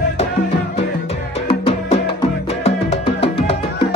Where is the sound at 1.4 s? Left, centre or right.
Left.